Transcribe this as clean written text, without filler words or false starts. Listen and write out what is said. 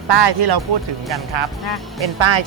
ป้ายที่เราพูดถึงกันครับ นะ เป็นป้าย